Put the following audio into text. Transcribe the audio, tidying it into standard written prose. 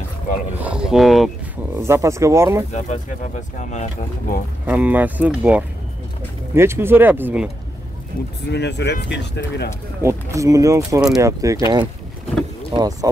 Xo'p, zapaska bormi? Zapaska, papaska hamma narsasi bor. Hammasi bor. Necha pul so'rayapsiz buni? 30 million so'rayapmiz, kelishtirib beramiz. 30 million so'ralyapti ekan. Hop.